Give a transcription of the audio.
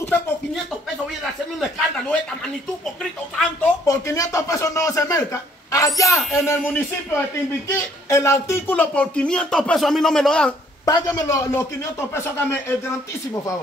Usted por 500 pesos viene a hacerme un escándalo de esta magnitud, por Cristo Santo. Por 500 pesos no se merca. Allá en el municipio de Timbiquí, el artículo por 500 pesos a mí no me lo dan. Págueme los 500 pesos, hágame el grandísimo favor.